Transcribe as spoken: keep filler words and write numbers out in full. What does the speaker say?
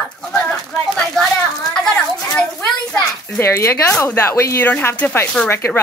Oh my god! Oh my god! I, I gotta open this really fast. There you go. That way you don't have to fight for Wreck-It Ralph.